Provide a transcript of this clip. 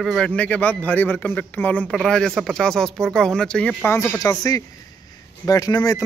पे बैठने के बाद भारी भरकम ट्रैक्टर मालूम पड़ रहा है, जैसा 50 हॉर्स पावर का होना चाहिए। 585 बैठने में इतना।